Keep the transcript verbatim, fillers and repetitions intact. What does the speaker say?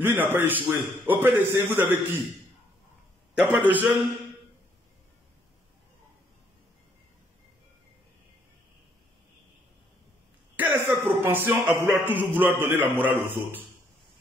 Lui n'a pas échoué. Au P D C, vous avez qui? Il n'y a pas de jeunes? Quelle est cette propension à vouloir toujours vouloir donner la morale aux autres?